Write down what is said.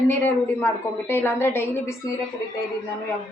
ನೀರೇ ರೂಢಿ ಮಾಡ್ಕೊಂಬಿಟ್ಟೆ. ಇಲ್ಲಾಂದರೆ ಡೈಲಿ ಬಿಸಿನೀರೇ ಕುಡಿತಾ ಇದ್ದಿದ್ದು ನಾನು.